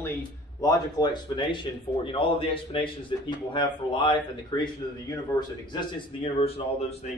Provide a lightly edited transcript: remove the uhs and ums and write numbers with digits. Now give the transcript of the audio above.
Only logical explanation for, all of the explanations that people have for life and the creation of the universe and existence of the universe and all those things.